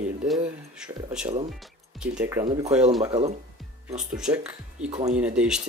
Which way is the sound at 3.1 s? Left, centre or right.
Right.